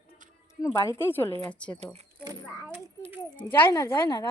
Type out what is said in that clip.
বাড়িতেই চলে যাচ্ছে তো। যায় না, যায় না।